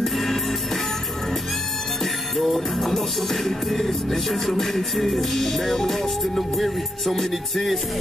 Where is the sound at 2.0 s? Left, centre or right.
Centre.